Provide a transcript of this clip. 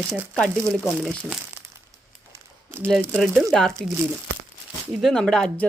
ഒക്കെ അടിപൊളി കോമ്പിനേഷനാണ്. റെഡും ഡാർക്ക് ഗ്രീനും. ഇത് നമ്മുടെ.